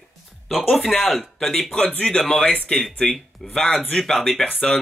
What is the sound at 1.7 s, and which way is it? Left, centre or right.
Speech, left.